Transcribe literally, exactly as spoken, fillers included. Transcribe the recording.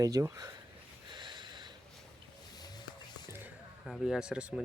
રહેજો. આવી આ સરસ.